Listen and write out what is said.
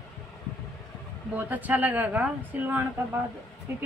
बहुत अच्छा लगेगा सिलवाण के बाद, क्योंकि।